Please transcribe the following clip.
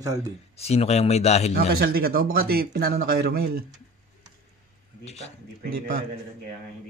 Saldi. Sino kayang may dahil niyan? Okay, Saldi ka to. Baka pinano na kay Romel. Hindi pa. Hindi pa. Hindi pa. Kaya nga hindi.